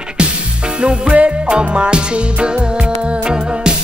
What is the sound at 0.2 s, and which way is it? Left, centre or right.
Music, right.